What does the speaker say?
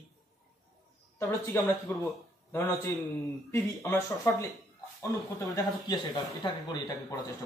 তারপরে হচ্ছে কি আমরা কি করবো, ধরেন হচ্ছে পিভি আমরা শর্টলি অন্য করতে পারি, দেখা যাক কি আসে, এটাকে করি, এটাকে করার চেষ্টা।